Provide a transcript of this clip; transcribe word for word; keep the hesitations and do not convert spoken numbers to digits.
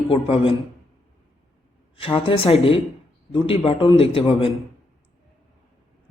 Code পাবেন। সাথে সাইডে দুটি বাটন দেখতে পাবেন।